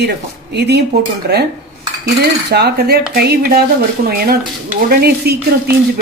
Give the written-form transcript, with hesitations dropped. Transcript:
சீரகம் இதையும் போட்டுன்றேன். இது ஜாக்கிரதையாக கைவிடாத வறுக்கணும், ஏன்னா உடனே சீக்கிரம் தீஞ்சு.